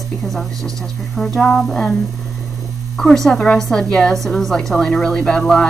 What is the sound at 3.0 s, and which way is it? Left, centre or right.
A woman's voice, centre.